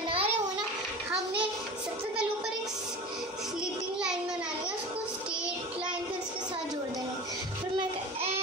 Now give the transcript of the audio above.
बना रहे हो ना, हमने सबसे पहले ऊपर एक स्लीपिंग लाइन बनानी है, उसको स्ट्रेट लाइन फिर इसके साथ जोड़ देना है। फिर मैं।